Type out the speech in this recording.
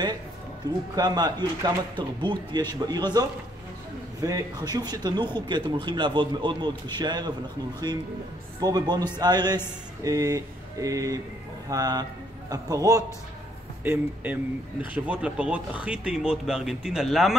תראו כמה עיר, כמה תרבות יש בעיר הזאת, וחשוב שתנוחו כי אתם הולכים לעבוד מאוד מאוד קשה הערב. אנחנו הולכים פה בבואנוס איירס, הפרות הן נחשבות לפרות הכי טעימות בארגנטינה. למה?